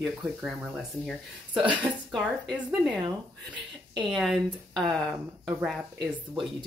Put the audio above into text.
A quick grammar lesson here. So a scarf is the noun and a wrap is what you do.